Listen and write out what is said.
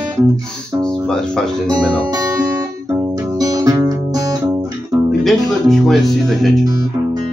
Fá sustenido menor. E bem desconhecida, gente.